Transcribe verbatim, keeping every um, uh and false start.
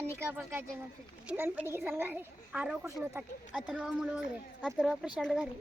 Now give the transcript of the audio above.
अनिका प्रकाश जंगम. गणपती किसन घारे. आरव कृष्ण ताटे. अथर्व अमोल वगैरे. अथर्व प्रशांत घारे.